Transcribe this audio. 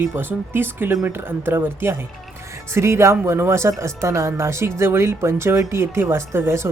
पासून 30 किलोमीटर अंतरावरती आहे. श्रीराम वनवासात असताना नाशिकजवळील पंचवटी येथे वास्तव्यास.